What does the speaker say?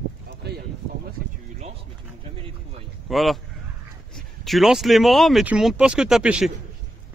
Après, il y a un autre format, c'est que tu lances, mais tu montes jamais les trouvailles. Voilà. Tu lances l'aimant, mais tu montes pas ce que t'as pêché.